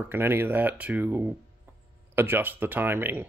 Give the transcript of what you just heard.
And any of that to adjust the timing.